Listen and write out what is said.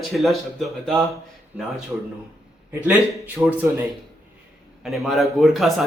છેલ્લા શબ્દો હતા, ના છોડનું, એટલે છોડશો નહીં. અને મારા ગોરખા.